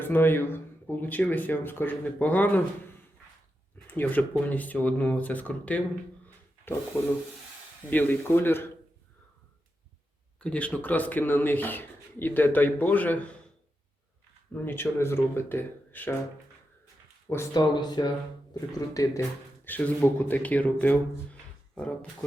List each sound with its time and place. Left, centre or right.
0.0 s speech: left
3.8 s speech: left
6.7 s speech: left
7.9 s speech: left
10.4 s speech: centre
14.5 s speech: left
17.2 s speech: left
17.5 s speech: left
18.5 s speech: left
19.6 s speech: left